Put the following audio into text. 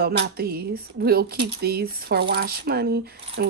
Not these. We'll keep these for wash money, and